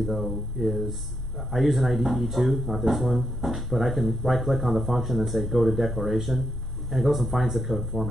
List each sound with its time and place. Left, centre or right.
0.1 s speech: centre